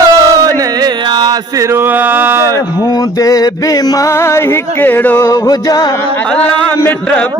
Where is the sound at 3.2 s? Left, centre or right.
Left.